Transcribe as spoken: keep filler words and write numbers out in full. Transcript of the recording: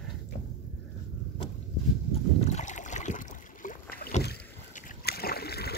(no speech)